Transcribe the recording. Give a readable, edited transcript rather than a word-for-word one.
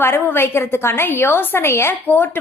வரவு வைக்கிறதுக்கான யோசனைய கோர்ட்.